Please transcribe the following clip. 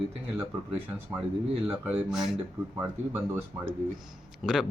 ಎಲ್ಲ ಪ್ರಿಪ್ರೇಷನ್ಸ್ ಮಾಡಿದ್ದೀವಿ. ಎಲ್ಲ ಕಡೆ ಮ್ಯಾನ್ ಡೆಪ್ಯೂಟ್ ಮಾಡ್ತೀವಿ, ಬಂದೋಬಸ್ತ್ ಮಾಡಿದ್ದೀವಿ. ಅಂದರೆ.